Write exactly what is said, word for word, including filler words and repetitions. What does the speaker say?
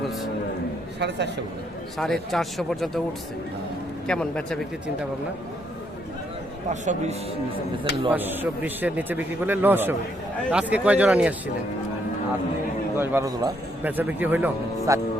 বলছে? সাড়ে চারশো করে। সাড়ে চারশো পর্যন্ত উঠছে। কেমন বেচা বিক্রি চিন্তা ভাবনা? পাঁচশো বিশ নিচে বেচে লস। পাঁচশো বিশের নিচে বিক্রি করলে লস হবে। আজকে কয় জোড়া নিয়ে আসছিলেন? আপনি দশ বারো তোলা। বেচা বিক্রি হইলো?